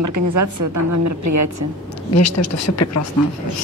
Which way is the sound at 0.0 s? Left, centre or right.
Right.